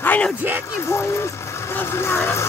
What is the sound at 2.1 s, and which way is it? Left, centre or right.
Speech, left.